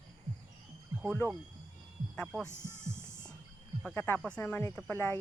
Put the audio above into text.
Hulog. Tapos pagkatapos naman ito pala.